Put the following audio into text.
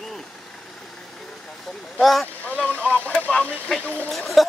แล้วมันออกไปเปล่ามีใครดู